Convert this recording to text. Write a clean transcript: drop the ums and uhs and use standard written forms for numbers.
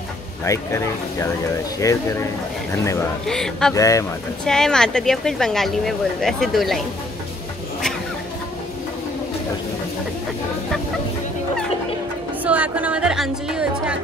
Like करें, ज़्यादा से ज़्यादा शेयर करें। धन्यवाद। जय माता। जय माता दी। अब कुछ बंगाली में बोल दो ऐसे दो लाइन। সো এখন আমাদের অঞ্জলি হয়েছে।